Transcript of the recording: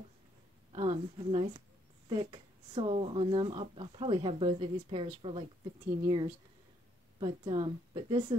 Have a nice thick sole on them. I'll probably have both of these pairs for like 15 years. But this